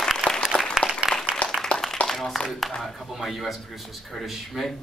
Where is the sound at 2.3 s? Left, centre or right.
Centre.